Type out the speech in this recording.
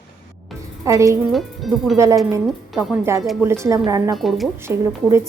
আর এইগুলো দুপুরবেলার মেনু, তখন যা যা বলেছিলাম রান্না করব সেগুলো করেছি।